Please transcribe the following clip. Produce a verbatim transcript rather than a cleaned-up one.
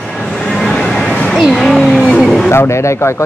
Đâu để đây coi có.